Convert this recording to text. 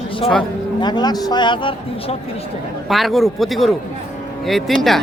1,06,330 টাকা। পার গরু, প্রতি গরু এই তিনটা।